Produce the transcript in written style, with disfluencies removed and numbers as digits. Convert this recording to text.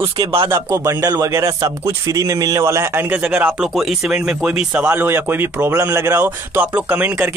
उसके बाद आपको बंडल वगैरह सब कुछ फ्री में मिलने वाला है। एंड गाइस अगर आप लोग को इस इवेंट में कोई भी सवाल हो या कोई भी प्रॉब्लम लग रहा हो तो आप लोग कमेंट करके।